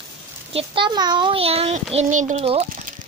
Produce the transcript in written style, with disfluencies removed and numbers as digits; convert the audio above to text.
Kita mau yang ini dulu.